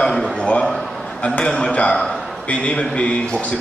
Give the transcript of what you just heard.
อยู่หัว อันเนื่องมาจากปีนี้เป็นปี